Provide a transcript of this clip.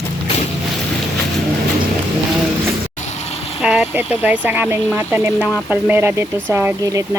Ayan siya, guys. At ito guys, ang aming mga tanim ng mga palmera dito sa gilid.